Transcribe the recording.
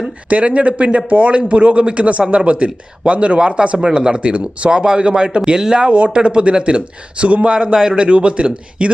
തെരഞ്ഞെടുപ്പിന്റെ പോളിംഗ് പുരോഗമിക്കുന്ന സന്ദർഭത്തിൽ വന്നൊരു വാർത്താ സമ്മേളനം നടത്തിയിരുന്നു. സ്വാഭാവികമായിട്ടും എല്ലാ വോട്ടെടുപ്പ് ദിനത്തിലും സുകുമാരൻ നായരുടെ രൂപത്തിലും ഇത്.